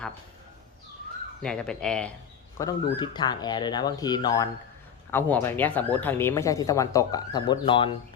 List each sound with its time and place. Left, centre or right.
1.4 s speech: centre